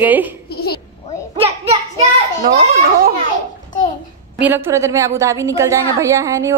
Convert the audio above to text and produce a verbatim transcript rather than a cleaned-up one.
गई। No no, अभी लोग थोड़ी देर में अबू धाबी निकल जाएंगे, भैया है नहीं।